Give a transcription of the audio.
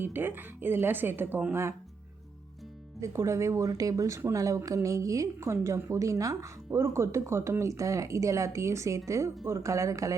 இதில் சேர்த்துக்கோங்க. இது கூடவே 1 டேபிள் ஸ்பூன் அளவுக்கு நெய், கொஞ்சம் புதினா, ஒரு கொத்து கொத்தமல்லி தழை, இது எல்லாத்தையும் சேர்த்து ஒரு கலரு.